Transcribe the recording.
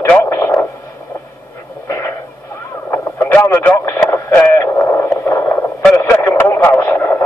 Docks. I'm down the docks by the second pump house.